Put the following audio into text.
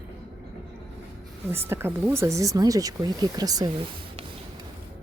Ось така блуза зі знижечкою, який красивий.